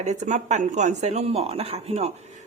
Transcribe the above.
เดี๋ยวจะมาปั่นก่อนใส่ลงหม้อนะคะ พี่น้อง